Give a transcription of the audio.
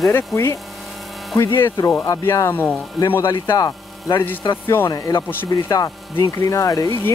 Vedere qui dietro abbiamo le modalità, la registrazione e la possibilità di inclinare il gimbal.